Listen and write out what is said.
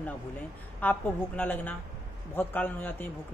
ना भूलें। आपको भूख ना लगना, बहुत कारण हो जाते हैं भूख।